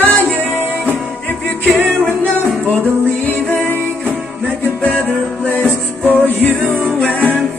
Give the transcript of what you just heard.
If you care enough for the living, make a better place for you and